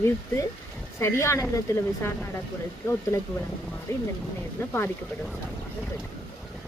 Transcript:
தவிர்த்து சரியான விதத்தில் விசாரணை நடக்குவதற்கு ஒத்துழைப்பு வழங்குமாறு இந்த நேரத்தில் பாதிக்கப்பட்டவர் சார்பாக கேட்டுக்கொள்கிறோம்.